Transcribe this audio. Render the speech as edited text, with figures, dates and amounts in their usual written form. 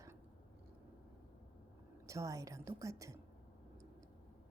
저 아이랑 똑같은.